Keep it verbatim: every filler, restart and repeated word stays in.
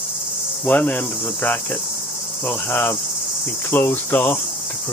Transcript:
One end of the bracket will have be closed off to